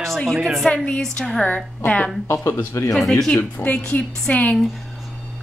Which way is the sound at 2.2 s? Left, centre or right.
Left.